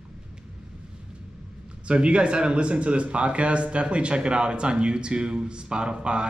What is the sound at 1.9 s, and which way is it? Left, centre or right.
Speech, right.